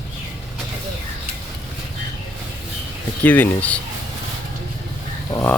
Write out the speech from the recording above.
কি জিনিস?